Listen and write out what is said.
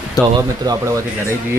તો હવે મિત્રો, આપણે હવે ઘરે જઈએ.